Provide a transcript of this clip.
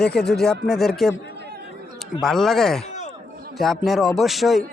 দেখে যদি আপনাদেরকে ভালো লাগে তো আপনারা অবশ্যই।